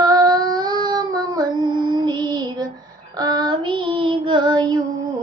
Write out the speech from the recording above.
રામ મંદિર આવી ગયું.